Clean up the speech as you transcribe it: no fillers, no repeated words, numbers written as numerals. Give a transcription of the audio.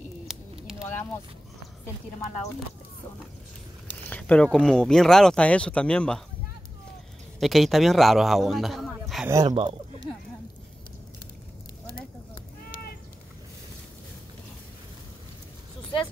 Y no hagamos sentir mal a otras personas. Pero como bien raro está eso también, va. Es que ahí está bien raro esa onda. A ver, va. Suceso.